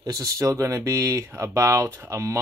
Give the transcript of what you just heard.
This is still going to be about a month.